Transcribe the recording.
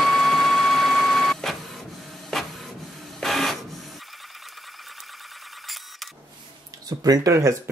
So printer has